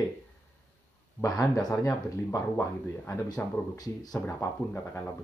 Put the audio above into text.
Bahan dasarnya berlimpah ruah gitu ya. Anda bisa memproduksi seberapapun katakanlah.